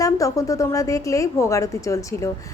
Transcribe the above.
তখন তো তোমরা দেখলেই ভোগ আরতি চলছিল।